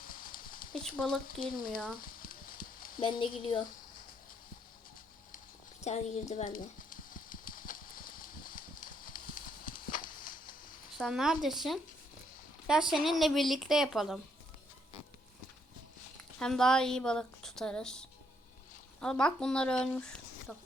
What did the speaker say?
Hiç balık girmiyor. Bende giriyor. Bir tane girdi bende. Sen neredesin? Gel seninle birlikte yapalım. Hem daha iyi balık tutarız. Ama bak bunlar ölmüş.